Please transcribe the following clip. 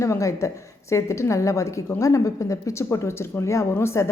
வெங்காயத்தை சேர்த்துட்டு நல்லா வதக்கிக்கோங்க. நம்ம இப்போ இந்த பிச்சு போட்டு வச்சுருக்கோம் இல்லையா, வரும் செதை.